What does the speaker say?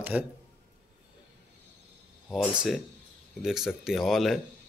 है। हॉल से देख सकते हैं हॉल है।